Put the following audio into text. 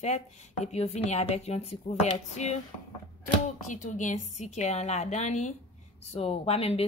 Fèt. Epi yo vini avèk yon ti kouvèti tou ki tou gen sticker an ladan ni. So, ou pa menm.